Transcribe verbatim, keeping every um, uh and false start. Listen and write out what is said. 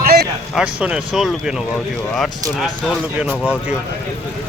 આઠસો ને સોળ રૂપિયાનો ભાવ થયો. આઠસો ને સોળ રૂપિયાનો ભાવ થયો.